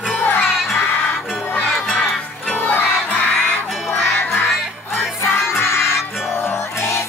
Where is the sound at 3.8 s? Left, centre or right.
Left.